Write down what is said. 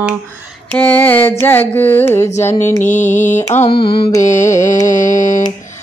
हे जग जननी Ambe.